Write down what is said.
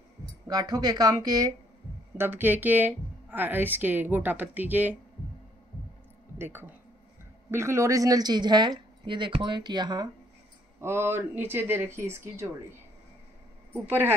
गांठों के काम के, दबके के, इसके गोटा पत्ती के। देखो बिल्कुल ओरिजिनल चीज़ है। ये देखो एक यहाँ, और नीचे दे रखी इसकी जोड़ी, ऊपर है।